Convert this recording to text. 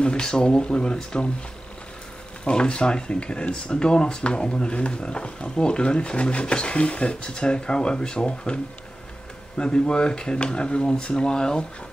Going to be so lovely when it's done. Or at least I think it is. And don't ask me what I'm going to do with it. I won't do anything with it, just keep it to take out every so often. Maybe working every once in a while.